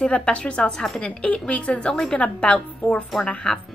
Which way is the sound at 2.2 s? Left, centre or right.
Left.